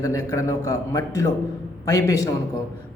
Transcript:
ఎక్కడన్నా ఒక మట్టిలో పైప్ వేసినాం అనుకో.